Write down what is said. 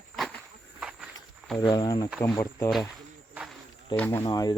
ಅವರೆಲ್ಲ ನಕ್ಕೊಂಬರ್ತವ್ರೆ. ಟೈಮು 5.